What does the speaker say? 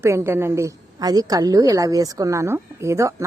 పెయింటేనండి. అది కళ్ళు ఇలా వేసుకున్నాను. ఏదో.